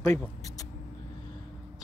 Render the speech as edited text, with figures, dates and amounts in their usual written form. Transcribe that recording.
People.